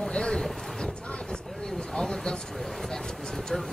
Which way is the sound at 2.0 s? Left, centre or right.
Centre.